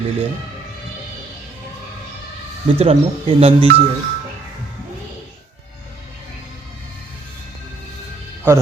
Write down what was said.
आहे. मित्रांनो, हे नंदीजी आहेत. हर.